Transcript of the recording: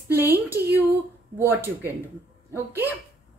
Explain to you what you can do. Okay.